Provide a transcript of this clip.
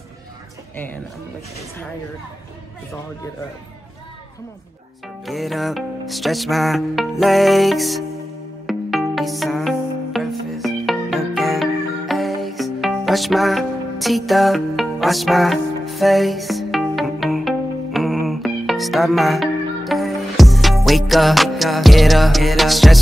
And I'm looking tired as all get up. Come on. Get up, stretch my legs. Eat some breakfast, milk and eggs. Brush my teeth up, wash my face. Start my day. Wake up, get up, stretch.